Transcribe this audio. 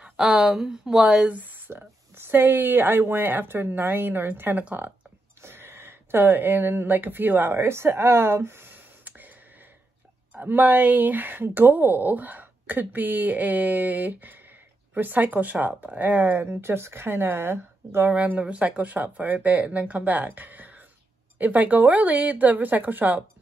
Was, say I went after 9 or 10 o'clock. So in like a few hours. My goal could be a recycle shop and just kind of go around the recycle shop for a bit and then come back. If I go early, the recycle shop